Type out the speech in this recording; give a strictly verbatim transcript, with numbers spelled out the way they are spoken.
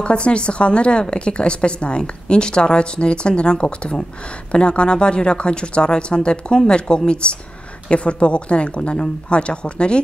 Քաղաքացիների սխալները, եկեք այսպես նայենք, ինչ ծառայություններից են նրանք օգտվում։ Բնականաբար յուրաքանչյուր ծառայության դեպքում մեր կողմից, երբ որ բողոքներ ենք ունենում հաճախորդներից,